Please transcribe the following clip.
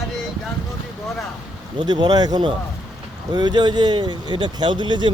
নদী ভরা এখনো। ওই যে এটা খেয়াও দিলে যে।